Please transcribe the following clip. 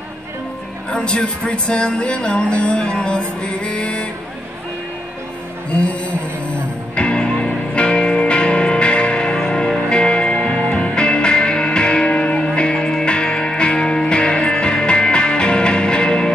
I'm just pretending I'm doing nothing. Yeah.